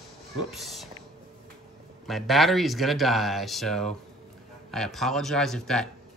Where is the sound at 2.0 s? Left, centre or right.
Centre.